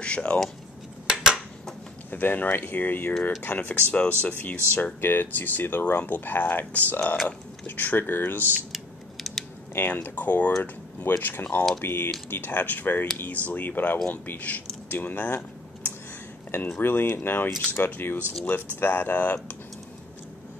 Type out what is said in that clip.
Shell. And then right here you're kind of exposed to a few circuits. You see the rumble packs, the triggers, and the cord, which can all be detached very easily, but I won't be doing that. And really now you just got to do is lift that up.